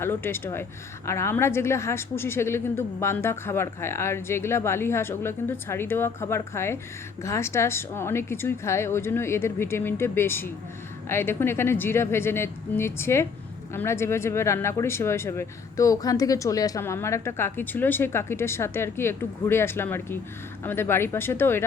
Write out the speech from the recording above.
ভালো টেস্ট হয়। আর আমরা যেগুলো হাঁস পুষি সেগুলো কিন্তু বান্ধা খাবার খায়, আর যেগুলো বালি হাঁস ওগুলো কিন্তু ছাড়ি দেওয়া খাবার খায়, ঘাস টাস অনেক কিছুই খায়, ওই জন্য এদের ভিটামিনটা বেশি। আর দেখুন এখানে জিরা ভেজে নিচ্ছে। আমরা যেভাবে যেভাবে রান্না করি সেভাবে সেভাবে। তো ওখান থেকে চলে আসলাম। আমার একটা কাকি ছিল, সেই কাকিটার সাথে আর কি একটু ঘুরে আসলাম আর কি, আমাদের বাড়ির পাশে তো এটা।